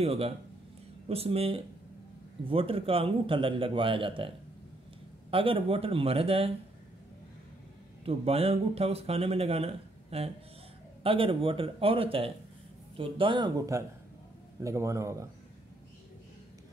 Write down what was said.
होगा, उसमें वोटर का अंगूठा लगवाया जाता है। अगर वोटर मर्द है तो बायां अंगूठा उस खाने में लगाना है, अगर वोटर औरत है तो दायां अंगूठा लगवाना होगा।